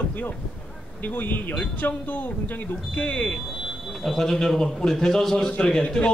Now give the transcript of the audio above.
고요. 그리고 이 열정도 굉장히 높게. 관중 여러분, 우리 대전 선수들에게 뜨거운.